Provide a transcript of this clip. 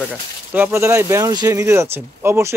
টাকা। তো আপনারা যারা এই বেনারসি শাড়ি নিতে যাচ্ছেন অবশ্যই।